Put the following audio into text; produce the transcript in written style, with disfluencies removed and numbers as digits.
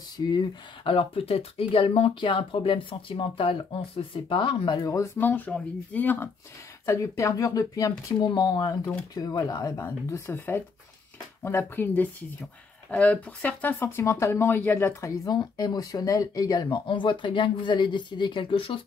Alors peut-être également qu'il y a un problème sentimental, on se sépare, malheureusement, j'ai envie de dire. Ça lui perdure depuis un petit moment, hein, donc voilà, eh ben, de ce fait, on a pris une décision. Pour certains, sentimentalement, il y a de la trahison émotionnelle également. On voit très bien que vous allez décider quelque chose.